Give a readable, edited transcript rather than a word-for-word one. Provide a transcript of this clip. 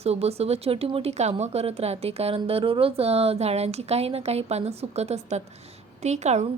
सोबत सोबत छोटी मोठी कामं करत राहते, कारण दररोज झाडांची काही ना काही पानं सुकत असतात, ती काढून.